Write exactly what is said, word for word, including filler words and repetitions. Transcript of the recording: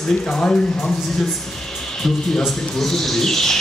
Legalen haben sie sich jetzt durch die erste Kurve bewegt.